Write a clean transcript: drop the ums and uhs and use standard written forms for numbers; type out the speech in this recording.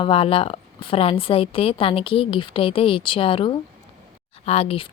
వాళ్ళ ఫ్రెండ్స్ అయితే తనకి గిఫ్ట్ అయితే ఇచ్చారు. ఆ గిఫ్ట్.